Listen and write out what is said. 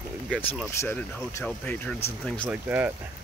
We've got some upsetted hotel patrons and things like that.